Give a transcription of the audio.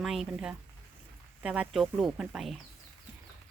ใหม่เพิ่นเถอะ แต่ว่าจกลูกเพิ่นไป